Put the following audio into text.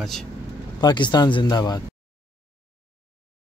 Much. Pakistan Zindabad.